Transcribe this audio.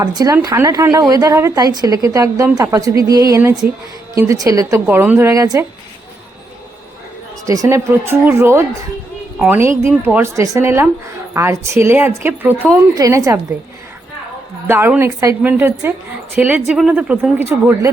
ভাবছিলাম ঠান্ডা ঠান্ডা ওয়েদার হবে, তাই ছেলেকে তো একদম চাপাচুপি দিয়েই এনেছি, কিন্তু ছেলের তো গরম ধরে গেছে। স্টেশনে প্রচুর রোদ, অনেক দিন পর স্টেশন এলাম, আর ছেলে আজকে প্রথম ট্রেনে চাপবে। দারুণ এক্সাইটমেন্ট হচ্ছে। ছেলের জীবনে তো প্রথম কিছু ঘটলে।